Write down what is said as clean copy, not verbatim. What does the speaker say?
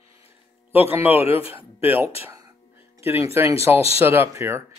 Locomotive built, getting things all set up here.